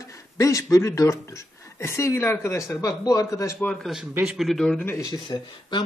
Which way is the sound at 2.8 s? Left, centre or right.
Left.